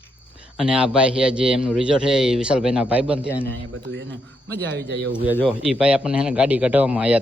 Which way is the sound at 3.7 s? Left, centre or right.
Right.